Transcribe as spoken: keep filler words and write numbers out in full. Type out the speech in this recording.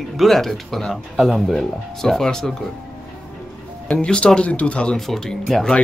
Good at it for now. Alhamdulillah. Yeah. So far, so good. And you started in two thousand fourteen, Yeah. right?